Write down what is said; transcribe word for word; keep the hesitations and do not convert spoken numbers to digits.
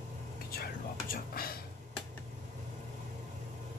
이렇게 잘 놓아보자.